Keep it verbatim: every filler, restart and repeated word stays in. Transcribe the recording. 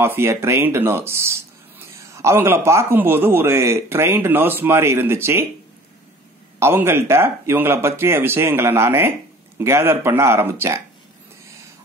Of a trained nurse. அவங்கள பார்க்கும்போது ஒரு ட்ரெயின்டு நர்ஸ் மாதிரி இருந்துச்சு. அவங்கள்ட்ட இவங்களை பற்றிய விஷயங்களை நானே கேதர் பண்ண ஆரம்பித்தேன்.